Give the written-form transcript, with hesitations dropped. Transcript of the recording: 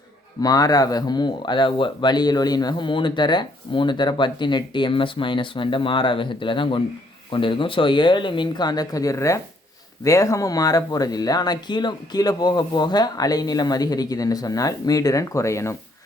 மாறா வேகம், அதாவது வளியில் ஒளியின் வேகம் 3 தர 10 8 ms -1 மாறா வேகத்தில் தான் கொண்டிருக்கும். ஸோ 7 மின்காந்த கதிர்ற வேகமும் மாற போகிறதில்லை. ஆனால் கீழே கீழே போக போக அலைநீளம் அதிகரிக்குதுன்னு சொன்னால் மீடுரன் குறையணும்.